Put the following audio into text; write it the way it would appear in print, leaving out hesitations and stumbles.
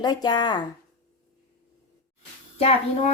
เลยจ้า จ้าพี่น้อง